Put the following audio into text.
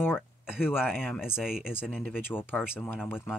More who I am as an individual person when I'm with my